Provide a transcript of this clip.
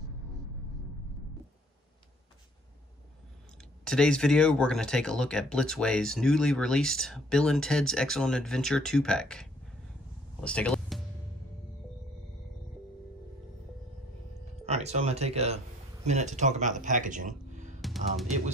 Today's video, we're going to take a look at Blitzway's newly released Bill and Ted's Excellent Adventure 2-pack. Let's take a look. Alright, so I'm going to take a minute to talk about the packaging. It was